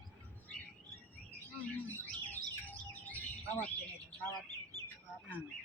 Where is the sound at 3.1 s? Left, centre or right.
Left.